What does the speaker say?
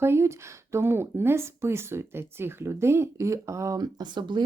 Тому не списуйте цих людей і особливо.